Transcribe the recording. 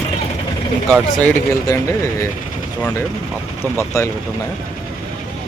ఇంకా అటు సైడ్కి వెళ్తే అండి చూడండి మొత్తం బత్తాయిలు పెట్టున్నాయి.